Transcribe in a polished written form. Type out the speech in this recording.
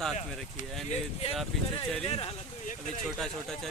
साथ में रखिए। एंड पीछे चरी, अभी छोटा छोटा।